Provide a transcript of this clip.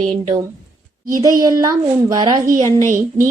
வேண்டும். இதையெல்லாம் உன் வராகி அன்னை நீ.